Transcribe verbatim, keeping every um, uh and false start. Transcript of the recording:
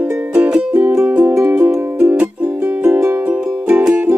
(no speech)